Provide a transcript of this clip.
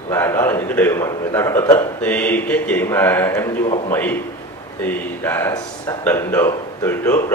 Và đó là những cái điều mà người ta rất là thích. Thì cái chuyện mà em du học Mỹ thì đã xác định được từ trước.